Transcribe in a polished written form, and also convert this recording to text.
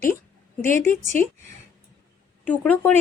দিয়ে দিচ্ছি টুকরো করে।